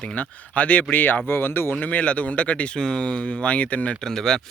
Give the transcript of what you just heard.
பார்த்தீங்கன்னா அது எப்படி அவள் வந்து ஒன்றுமே இல்லாத உண்டக்கட்டி வாங்கி தின்னுட்டு இருந்தவ.